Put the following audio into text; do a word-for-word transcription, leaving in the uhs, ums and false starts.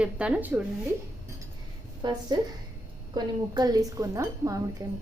చెప్తాను చూడండి. ఫస్ట్ కొన్ని ముక్కలు తీసుకుందాం, మామిడికాయ.